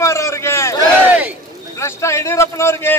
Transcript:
ಅವರಿಗೆ, ಭ್ರಷ್ಟ ಯಡಿಯೂರಪ್ಪನವರಿಗೆ.